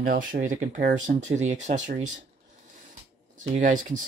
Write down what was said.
And I'll show you the comparison to the accessories so you guys can see.